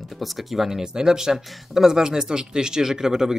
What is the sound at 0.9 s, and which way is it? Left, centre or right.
Speech, centre.